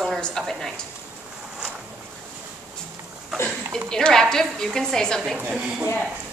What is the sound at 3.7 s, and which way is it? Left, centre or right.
A woman's voice, centre.